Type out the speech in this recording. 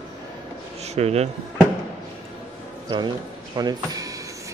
Şöyle yani hani.